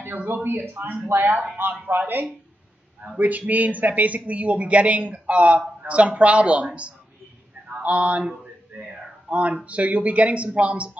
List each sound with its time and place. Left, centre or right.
0.0 s speech: right
9.3 s speech: right